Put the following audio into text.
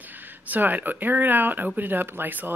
So I'd air it out, open it up, Lysol.